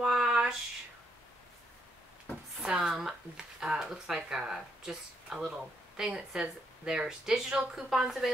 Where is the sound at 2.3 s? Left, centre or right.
Left.